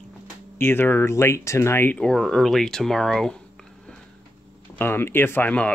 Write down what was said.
Either late tonight or early tomorrow, if I'm up.